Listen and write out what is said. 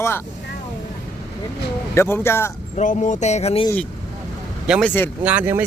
อะ เดี๋ยวผมจะรอโมเตคันนี้อีก ยังไม่เสร็จงานยังไม่